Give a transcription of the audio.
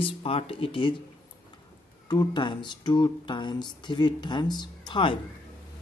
This part it is 2 times 2 times 3 times 5.